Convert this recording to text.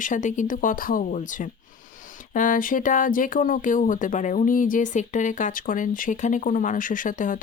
সাথে কিন্তু কথাও বলছে। সেটা যে কোনো কেউ হতে পারে, উনি যে সেক্টরে কাজ করেন সেখানে কোনো মানুষের সাথে হয়তো।